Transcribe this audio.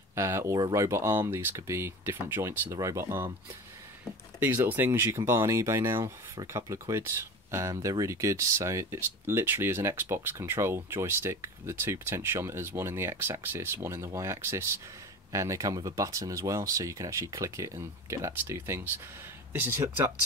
Or a robot arm. These could be different joints of the robot arm. These little things you can buy on eBay now for a couple of quid. They're really good. So it's literally is an Xbox control joystick, the two potentiometers, one in the x-axis, one in the y-axis, and they come with a button as well, so you can actually click it and get that to do things. This is hooked up